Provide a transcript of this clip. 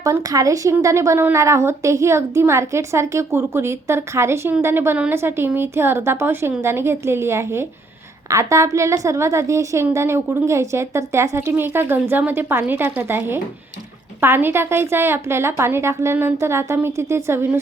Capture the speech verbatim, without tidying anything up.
आपण खारे शेंगदाणे बनवणार आहोत, तेही अगदी मार्केटसारखे कुरकुरीत. तर खारे शेंगदाणे बनवण्यासाठी मी इथे अर्धा पाव शेंगदाणे घेतलेली आहे. आता आपल्याला सर्वात आधी हे शेंगदाणे उकडून घ्यायचे आहेत. तर त्यासाठी मी एका गंजामध्ये पाणी टाकत आहे. पाणी टाकायचं आहे आपल्याला. पाणी टाकल्यानंतर आता मी तिथे चवीनुसार.